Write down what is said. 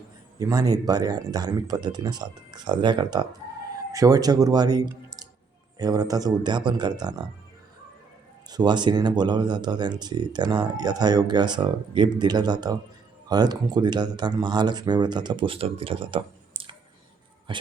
इमानी इतबारे आणि धार्मिक पद्धतीनं साजऱ्या करतात. शेवटच्या गुरुवारी हे व्रताचं उद्यापन करताना सुवासिनींना बोलावलं जातं, त्यांना यथायोग्य असं गिफ्ट दिलं जातं, हळद कुंकू दिलं जातं आणि महालक्ष्मी व्रताचं पुस्तक दिलं जातं. अशा.